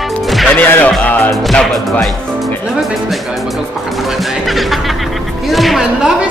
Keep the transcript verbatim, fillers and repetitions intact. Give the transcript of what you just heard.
Any ano, uh, love advice? Love advice, my God, wag kang pakatanga na eh. You know naman, love.